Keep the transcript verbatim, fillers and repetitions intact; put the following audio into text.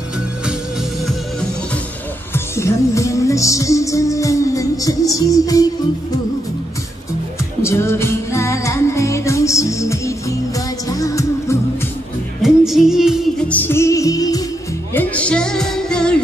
看遍了世间冷冷，真情被辜负。就凭那南北东西，没停过脚步。人情的情，人生的。